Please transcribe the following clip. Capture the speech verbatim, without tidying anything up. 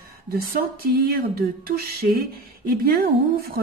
De sentir, de toucher, eh bien, ouvre.